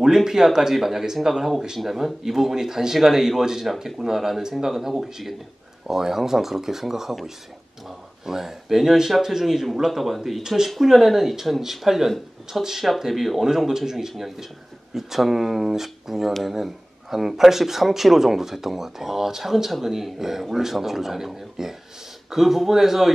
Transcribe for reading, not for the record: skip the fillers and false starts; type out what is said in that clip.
올림피아까지 만약에 생각을 하고 계신다면 이 부분이 단시간에 이루어지진 않겠구나라는 생각은 하고 계시겠네요. 예, 항상 그렇게 생각하고 있어요. 네. 매년 시합 체중이 좀 올랐다고 하는데 2019년에는 2018년 첫 시합 대비 어느 정도 체중이 증량이 되셨나요? 2019년에는 한 83kg 정도 됐던 것 같아요. 아, 차근차근히 예, 올리셨다고 83kg 정도. 봐야겠네요. 예. 그 부분에서.